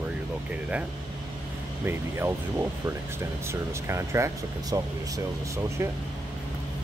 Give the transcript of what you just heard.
Where you're located at. May be eligible for an extended service contract, so consult with your sales associate.